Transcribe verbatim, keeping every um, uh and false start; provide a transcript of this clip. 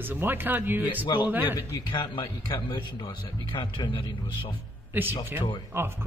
Why can't you explore Yeah, well, that? Yeah, but you can't make, you can't merchandise that. You can't turn that into a soft, soft Yes, you can. toy. Oh, of course.